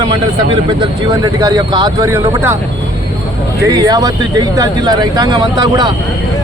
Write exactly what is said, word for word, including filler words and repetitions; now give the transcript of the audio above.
మండలి సభ్యులు పెద్దలు జీవన్ రెడ్డి గారి యొక్క ఆధ్వర్యం లోపల జై యావత్తు జగిత్యాల జిల్లా రైతాంగం అంతా కూడా.